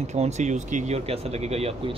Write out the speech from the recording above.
कौन सी यूज़ की गई और कैसा लगेगा ये आपको।